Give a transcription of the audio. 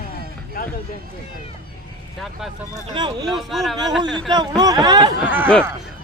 કાજલબેન છે. 4-5 સમોસા. અને હું શું મેહુલ લીધા.